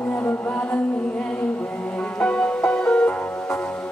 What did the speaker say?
Never bother me anyway.